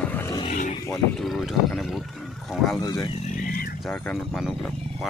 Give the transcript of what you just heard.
হাতীটো পোৱালিটো ৰৈ থকাৰ কাৰণে বহুত খঙাল হৈ যায়, যাৰ কাৰণত মানুহবিলাক।